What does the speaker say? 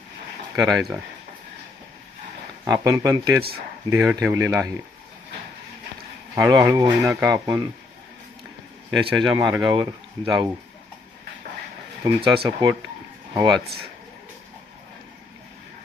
करायचा. आपण पण तेच ध्येय ठेवलेलं आहे. हळूहळू होईना का आपण यशाच्या मार्गावर जाऊ. तुमचा सपोर्ट हवाच.